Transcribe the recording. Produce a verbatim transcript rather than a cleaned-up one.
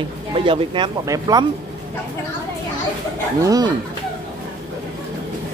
Bây giờ Việt Nam còn đẹp lắm. Ừ.